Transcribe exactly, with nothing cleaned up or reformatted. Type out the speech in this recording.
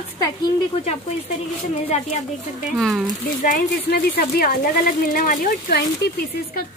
Packing भी कुछ आपको इस तरीके से मिल जाती है, आप देख सकते हैं। डिजाइन इसमें भी सभी अलग अलग मिलने वाली है और ट्वेंटी पीसेस का।